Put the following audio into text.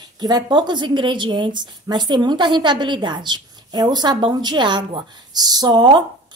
Que vai poucos ingredientes, mas tem muita rentabilidade. É o sabão de água. Só